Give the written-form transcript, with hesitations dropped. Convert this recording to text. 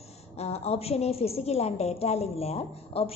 Option A, physical and data link layer. Option